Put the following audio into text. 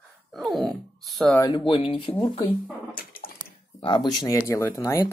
Ну, с любой минифигуркой. Обычно я делаю это на этом.